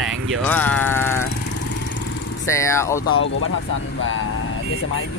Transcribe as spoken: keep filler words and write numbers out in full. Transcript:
Nạn giữa uh, xe ô tô của Bách Hóa Xanh và cái xe máy.